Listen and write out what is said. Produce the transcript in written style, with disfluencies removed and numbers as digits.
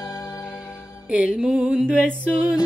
El mundo es un